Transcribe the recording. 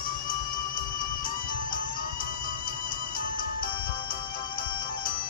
(no speech)